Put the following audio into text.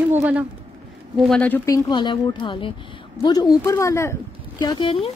वो वाला जो पिंक वाला है वो उठा लें। वो जो ऊपर वाला है, क्या कह रही हैं?